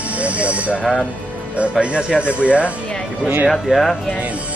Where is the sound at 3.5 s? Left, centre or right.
Centre.